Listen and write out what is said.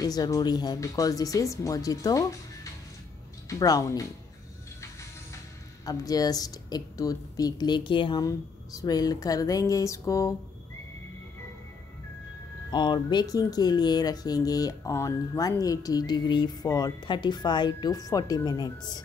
ये ज़रूरी है because this is mojito brownie. अब जस्ट एक टूथपिक लेके हम स्विर्ल कर देंगे इसको और बेकिंग के लिए रखेंगे on 180 degree for 35 to 40 minutes.